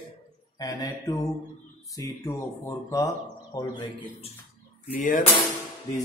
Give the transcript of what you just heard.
Na2C2O4 का whole bracket. Clear?